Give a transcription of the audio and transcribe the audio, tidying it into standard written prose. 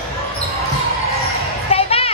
Stay back.